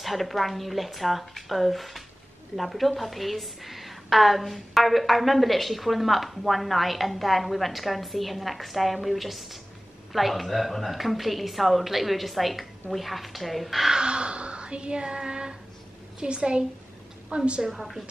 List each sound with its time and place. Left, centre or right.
0.0 s a woman's voice: centre
13.9 s a sound: right
16.2 s a woman's voice: right